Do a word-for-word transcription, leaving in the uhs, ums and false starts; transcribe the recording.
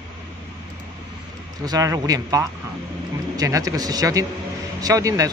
这个是二十五点八啊。我们检查这个是销钉，销钉来说。